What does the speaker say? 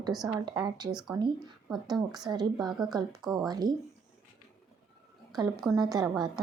Salt add చేసుకొని మొత్తం ఒకసారి బాగా కలుపుకోవాలి. కలుపుకున్న తర్వాత.